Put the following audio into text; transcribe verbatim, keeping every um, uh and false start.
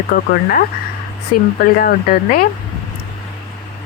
కోకుండా సింపుల్గా ఉంటుంది.